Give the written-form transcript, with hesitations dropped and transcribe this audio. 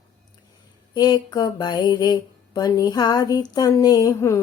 એક બાયરે પનિહારી તને હું.